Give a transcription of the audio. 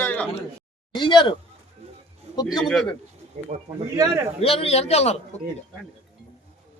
ఈ గారు కొద్దిగా ముందుకు రండి. ఈ గారు వెనకాలన్నారు కొద్దిగా.